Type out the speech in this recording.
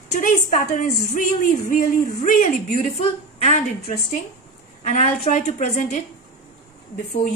Today's pattern is really, really, really beautiful and interesting, and I'll try to present it before you.